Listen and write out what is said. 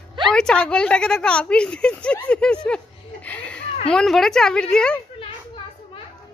ওই ছাগলটাকে দেখো আবির দিচ্ছে, মন ভরেছে আবির দিয়ে।